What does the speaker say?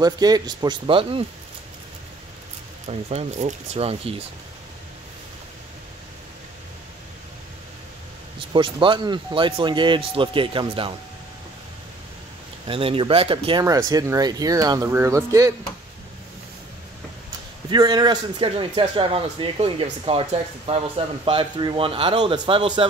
Liftgate, just push the button. If I can find it, oh, it's the wrong keys. Just push the button, lights will engage, the liftgate comes down. And then your backup camera is hidden right here on the rear liftgate. If you are interested in scheduling a test drive on this vehicle, you can give us a call or text at 507-531-AUTO. That's 507.